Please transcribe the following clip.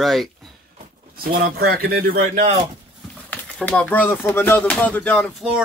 Right. So what I'm cracking into right now from my brother from another mother down in Florida.